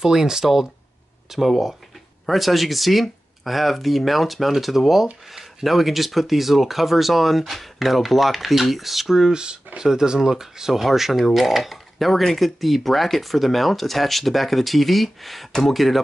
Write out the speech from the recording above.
Fully installed to my wall. All right, so as you can see, I have the mount mounted to the wall. Now we can just put these little covers on, and that'll block the screws so it doesn't look so harsh on your wall. Now we're going to get the bracket for the mount attached to the back of the TV, then we'll get it up.